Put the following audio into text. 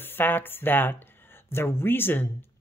Fact that the reason